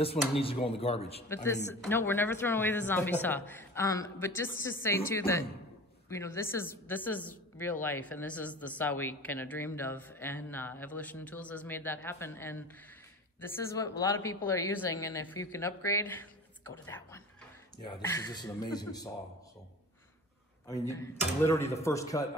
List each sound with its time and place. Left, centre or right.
0.0 s speech: centre
1.8 s a woman's voice: centre
20.6 s speech: centre